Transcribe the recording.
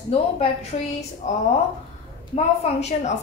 No batteries or malfunction of